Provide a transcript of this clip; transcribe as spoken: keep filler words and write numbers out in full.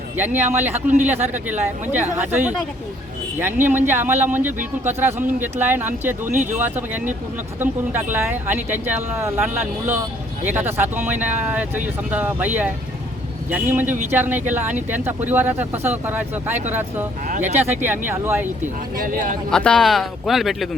यांनी आम्हाला हाकलून दिल्यासारखं केलं आहे. म्हणजे आजही यांनी म्हणजे आम्हाला म्हणजे बिलकुल कचरा समजून घेतला आहे आणि आमचे दोन्ही जीवाचं यांनी पूर्ण खतम करून टाकलं आहे. आणि त्यांच्या लहान लहान मुलं, एक आता सातवा महिन्याची समजा बाई आहे, यांनी म्हणजे विचार नाही केला आणि त्यांचा परिवाराचं कसं करायचं, काय करायचं, याच्यासाठी आम्ही आलो आहे इथे. आता कोणाला भेटले तुम्ही?